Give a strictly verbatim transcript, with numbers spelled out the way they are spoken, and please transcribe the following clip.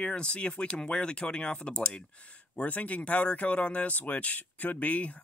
Here and see if we can wear the coating off of the blade. We're thinking powder coat on this, which could be.